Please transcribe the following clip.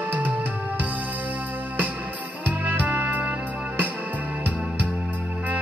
(no speech)